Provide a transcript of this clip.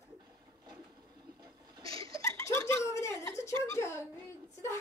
Chug Jug over there. There's a chug jug. It's not.